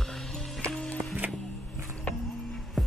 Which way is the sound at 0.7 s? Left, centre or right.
Left.